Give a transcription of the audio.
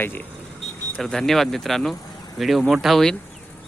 पाहिजे. तर धन्यवाद मित्रांनो, व्हिडिओ मोठा होईल.